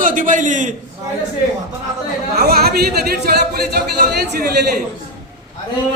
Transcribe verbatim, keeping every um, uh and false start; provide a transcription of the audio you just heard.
होती पहिली. अहो, आम्ही इथं दीडशे वेळा पोलीस चौकी जाऊन एनसी दिलेले.